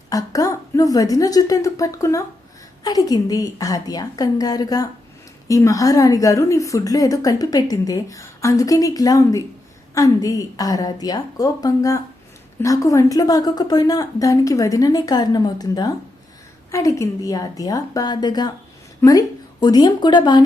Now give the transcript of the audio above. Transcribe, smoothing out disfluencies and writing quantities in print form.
అక్క, నువ్వు వదిన జుట్టు ఎందుకు పట్టుకున్నావు? అడిగింది ఆద్య కంగారుగా. ఈ మహారాణి గారు నీ ఫుడ్లో ఏదో కలిపి పెట్టిందే, అందుకే నీకు ఇలా ఉంది అంది ఆరాధ్య కోపంగా. నాకు వంటలు బాగోకపోయినా దానికి వదిననే కారణమవుతుందా? అడిగింది ఆద్య బాధగా. మరి ఉదయం కూడా బాగానే.